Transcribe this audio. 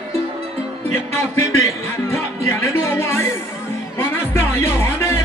You have to be a top girl. You know why? Man, I start, yo, I know.